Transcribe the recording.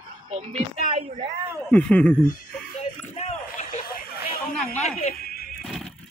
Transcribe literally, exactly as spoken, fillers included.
ผมบินได้อยู่แล้ว ผมเคยบินแล้ว ต้องนั่งมา